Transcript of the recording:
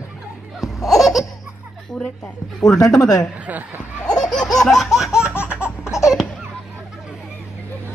उरे तै। उरे टेंट में तै।